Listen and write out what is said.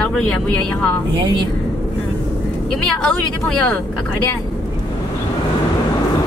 老板愿不愿意哈？愿意。嗯，有没有偶遇的朋友？快快点。